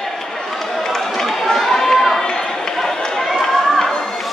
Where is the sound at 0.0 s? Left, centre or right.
Centre.